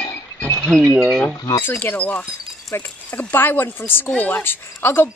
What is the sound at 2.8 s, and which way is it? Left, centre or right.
A woman's voice, left.